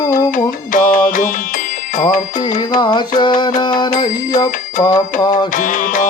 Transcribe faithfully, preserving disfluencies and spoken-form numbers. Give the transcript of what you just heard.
ഉണ്ടാകും ആർത്തിനാശനയ്യപ്പ പാഹിമാം.